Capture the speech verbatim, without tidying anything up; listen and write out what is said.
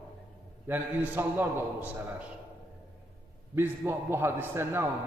Yani insanlar da onu sever. Biz bu, bu hadisten ne anlıyoruz?